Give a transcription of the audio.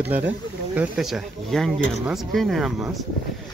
O'rtacha, yangi ham emas, ko'hna ham emas.